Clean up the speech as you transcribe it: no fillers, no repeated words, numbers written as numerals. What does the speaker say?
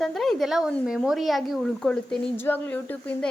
ಅಂದರೆ ಇದೆಲ್ಲ ಒಂದು ಮೆಮೊರಿಯಾಗಿ ಉಳ್ಕೊಳ್ಳುತ್ತೆ ನಿಜವಾಗ್ಲೂ ಯೂಟ್ಯೂಬಿಂದ.